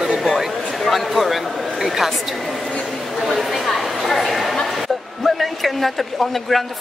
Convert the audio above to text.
Little boy on Purim in costume. Women cannot be on the ground.